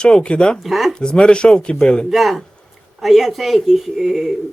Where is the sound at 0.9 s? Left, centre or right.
Centre.